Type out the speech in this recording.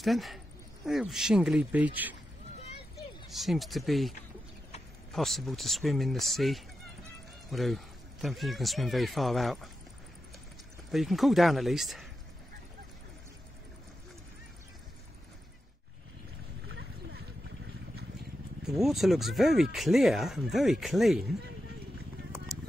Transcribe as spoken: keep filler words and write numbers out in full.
Then, a little shingly beach. Seems to be possible to swim in the sea, although I don't think you can swim very far out. But you can cool down at least. The water looks very clear and very clean.